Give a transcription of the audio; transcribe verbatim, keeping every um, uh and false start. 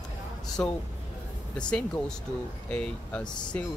So the same goes to a, a sales.